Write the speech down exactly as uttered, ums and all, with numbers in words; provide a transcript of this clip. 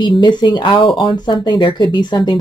Missing out on something. There could be something.